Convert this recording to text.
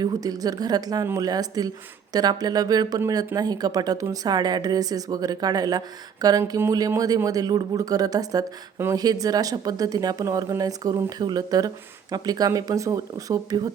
होतील. जर घरात लहान मुले असतील तर आपल्याला वेळ पण मिळत नाही कपाटातून साड्या, ड्रेसेस वगैरे काढायला, कारण की मुले मध्ये मध्ये लुडबुड करत असतात. मग हेच जर अशा पद्धतीने आपण ऑर्गनाईज करून ठेवलं तर आपली कामे पण सोपी होतात.